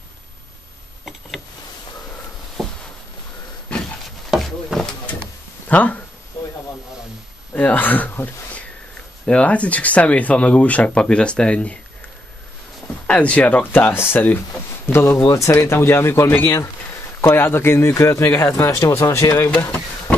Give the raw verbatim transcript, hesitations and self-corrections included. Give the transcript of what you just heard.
Ha? Szólj, ha van arany. Ja. Ja, hát itt csak szemét van, meg újságpapír, azt ennyi. Ez is ilyen raktárszerű dolog volt szerintem, ugye amikor még ilyen kajáldaként működött még a hetvenes, nyolcvanas években.